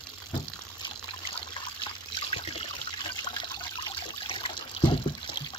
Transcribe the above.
(no speech)